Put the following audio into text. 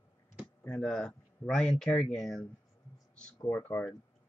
And Ryan Kerrigan scorecard.